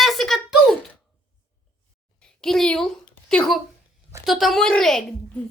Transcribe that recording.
Песика тут! Кирил, тихо. Хто там рек?